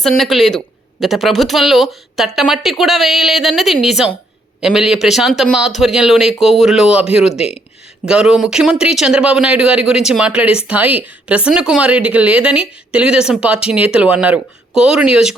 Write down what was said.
ప్రసన్నకు లేదు. గత ప్రభుత్వంలో తట్టమట్టి కూడా వేయలేదన్నది నిజం. ఎమ్మెల్యే ప్రశాంతమ్మ ఆధ్వర్యంలోనే కోవూరులో అభివృద్ధి. గౌరవ ముఖ్యమంత్రి చంద్రబాబు నాయుడు గారి గురించి మాట్లాడే స్థాయి ప్రసన్నకుమార్ రెడ్డికి లేదని తెలుగుదేశం పార్టీ నేతలు అన్నారు. కోవూరు నియోజక